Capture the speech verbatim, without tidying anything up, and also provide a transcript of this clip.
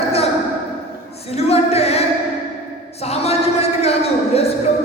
సిలువ అంటే సామాన్యమైనది కాదు. యేసు ప్రభు.